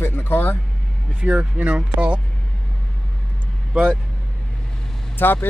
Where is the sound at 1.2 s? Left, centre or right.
Right.